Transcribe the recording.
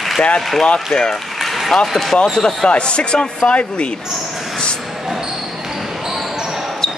Bad block there. Off the ball to the thigh. 6-on-5 lead.